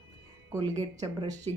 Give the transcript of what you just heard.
कोलगेटच्या ब्रशची.